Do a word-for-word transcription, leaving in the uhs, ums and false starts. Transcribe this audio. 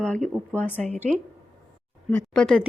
ಉಪವಾಸ ಇರಿ. ಹಬ್ಬದ.